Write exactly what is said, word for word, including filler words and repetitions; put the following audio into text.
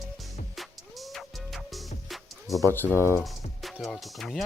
Zobaczcie na Ty, ale to kamienia.